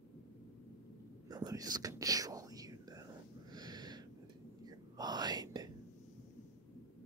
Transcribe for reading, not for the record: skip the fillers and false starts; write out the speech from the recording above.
Now let me just control you now. Your mind.